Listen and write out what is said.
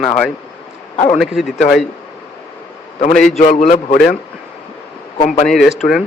হয়, আর অনেক কিছু দিতে হয়। তো আমরা এই জলগুলো ভরে কোম্পানির রেস্টুরেন্ট।